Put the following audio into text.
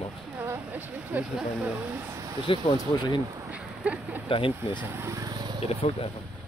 Ja, er schläft heute Nacht bei uns. Der schläft bei uns, wo ist er hin? Da hinten ist er. Ja, der folgt einfach.